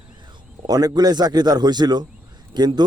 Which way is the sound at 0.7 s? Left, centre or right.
Right.